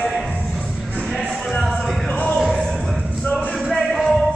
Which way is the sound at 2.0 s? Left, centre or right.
Left.